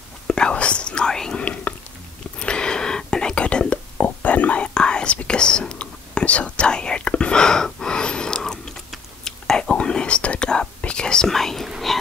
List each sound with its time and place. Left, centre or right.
0.3 s whispering: centre
1.4 s whispering: left
4.7 s whispering: centre
11.2 s whispering: centre